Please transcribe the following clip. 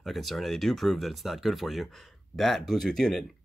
a concern, and they do prove that it's not good for you, that Bluetooth unit